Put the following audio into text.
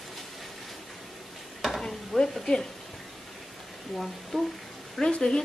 And wait again. 1, 2, raise the heel.